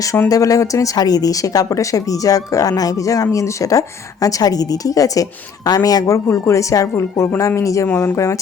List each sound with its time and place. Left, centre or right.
0.3 s speech: left
7.9 s speech: left
8.1 s speech: left